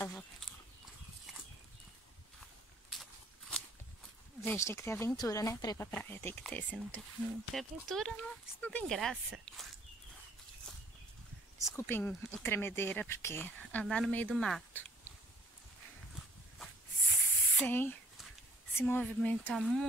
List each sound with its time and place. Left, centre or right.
0.0 s livestock: centre
2.9 s walk: centre
4.5 s speech: centre
11.6 s speech: centre
17.1 s spray: centre
18.8 s speech: centre